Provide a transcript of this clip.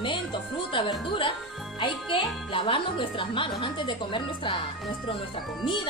Fruta, verdura, hay que lavarnos nuestras manos antes de comer nuestra comida.